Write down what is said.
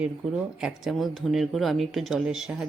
গুঁড়ো, 1 চামচ ধনের গুঁড়ো। আমি একটু জলের সাহায্যে।